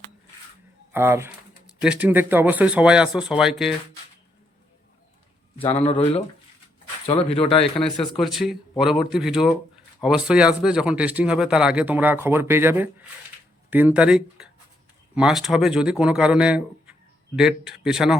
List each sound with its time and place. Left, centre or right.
0.9 s speech: centre
5.6 s speech: left
7.1 s speech: left
7.9 s speech: centre